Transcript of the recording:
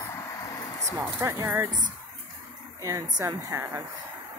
small front yards, and some have